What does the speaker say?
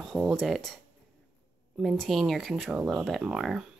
Hold it, maintain your control a little bit more.